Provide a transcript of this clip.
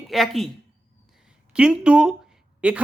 একই, কিন্তু এখানে।